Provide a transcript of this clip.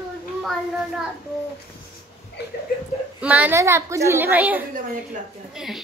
मानस आपको झूले माइया खिलाते हैं।